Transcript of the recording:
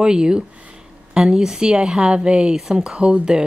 You, and you see I have some code there.